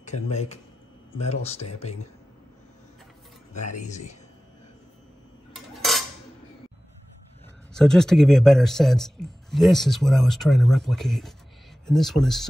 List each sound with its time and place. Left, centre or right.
0.0 s speech: left
3.5 s speech: left
5.5 s cutlery: centre
7.7 s speech: centre